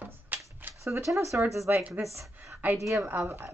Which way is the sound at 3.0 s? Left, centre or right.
Right.